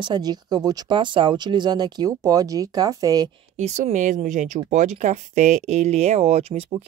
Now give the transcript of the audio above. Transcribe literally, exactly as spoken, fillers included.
Essa dica que eu vou te passar, utilizando aqui o pó de café. Isso mesmo, gente, o pó de café, ele é ótimo, isso porque